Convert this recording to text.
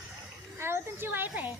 अहो, तुमची वाईफ आहे.